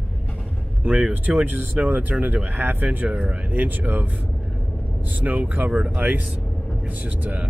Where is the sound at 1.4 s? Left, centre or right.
Right.